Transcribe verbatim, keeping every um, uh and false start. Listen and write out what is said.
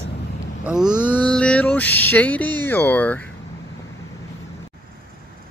A little shady or?